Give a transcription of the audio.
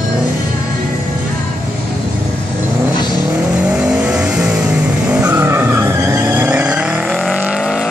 (no speech)